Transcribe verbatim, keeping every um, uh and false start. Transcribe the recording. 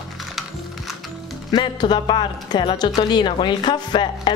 Metto da parte la ciotolina con il caffè e